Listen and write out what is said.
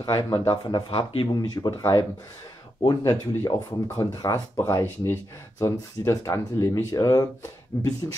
Man darf von der Farbgebung nicht übertreiben und natürlich auch vom Kontrastbereich nicht, sonst sieht das Ganze nämlich ein bisschen